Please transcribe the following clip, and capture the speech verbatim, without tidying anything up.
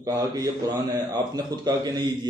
कहा कि ये कुरान है, आपने खुद कहा कि नहीं।